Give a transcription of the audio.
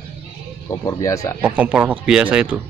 Kompor biasa. Oh, kompor biasa itu.